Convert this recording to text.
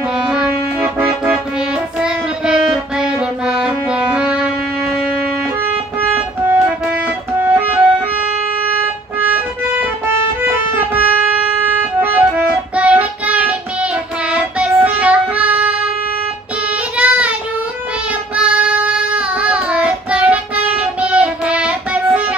हे समरथ परमात्मा। कण कण में है बस रहा तेरा रूप अपार, कण कण में है बस।